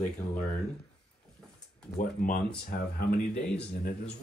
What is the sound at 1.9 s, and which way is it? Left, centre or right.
Speech, left.